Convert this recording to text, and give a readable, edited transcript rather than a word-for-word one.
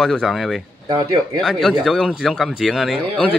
我就送的袂？啊对，啊，用一种感情按呢，用一。